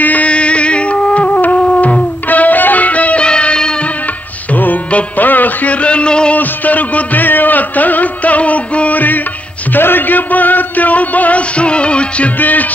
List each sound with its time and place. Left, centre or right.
0.0 s music: left
0.3 s music: left
4.6 s music: left; by 6.3 s centre
6.3 s music: left
12.4 s music: left